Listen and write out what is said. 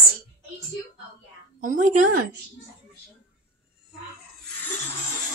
Oh my gosh.